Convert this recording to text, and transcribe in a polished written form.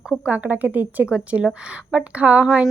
খুব কাঁকড়া খেতে ইচ্ছে করছিল, বাট খাওয়া হয়নি।